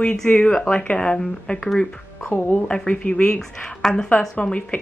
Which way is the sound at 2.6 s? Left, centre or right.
Centre.